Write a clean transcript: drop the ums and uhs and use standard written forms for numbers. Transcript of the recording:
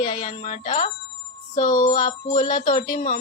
అయ్యాయి అనమాట. సో ఆ పూలతోటి.